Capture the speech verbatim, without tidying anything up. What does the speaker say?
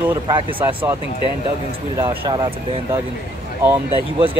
Middle of the practice, I saw, I think Dan Duggan tweeted out, shout out to Dan Duggan, um, that he was